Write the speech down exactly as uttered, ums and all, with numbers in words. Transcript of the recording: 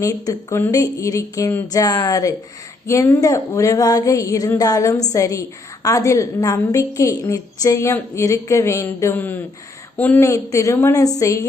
நினைத்து கொண்டு இருக்கின்றார். எந்த உறவாக இருந்தாலும் சரி, அதில் நம்பிக்கை நிச்சயம் இருக்க வேண்டும். உன்னை திருமணம் செய்ய.